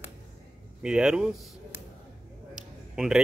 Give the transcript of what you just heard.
Midiarus, un